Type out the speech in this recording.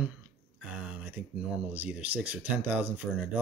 I think normal is either 6 or 10,000 for an adult.